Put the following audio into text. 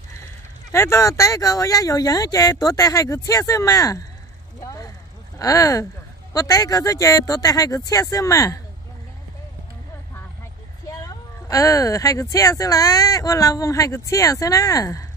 Thế tôi tay cái ô ya有人这多带还个切是嘛？我带个这这多带还个切是嘛？还个切是来，我老公还个切是呢。